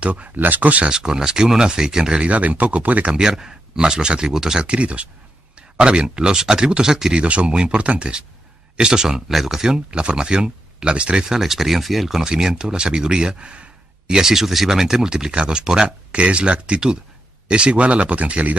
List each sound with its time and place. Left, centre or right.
0.0 s speech: right
0.4 s speech: right
0.8 s speech: centre
2.2 s speech: right
3.1 s speech: centre
4.6 s speech: right; by 7.2 s centre
7.2 s speech: right; by 9.8 s centre
9.8 s speech: right
11.2 s speech: centre; by 13.7 s right
14.0 s speech: centre; by 18.6 s right